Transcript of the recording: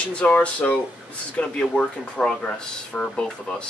Are, so this is going to be a work in progress for both of us.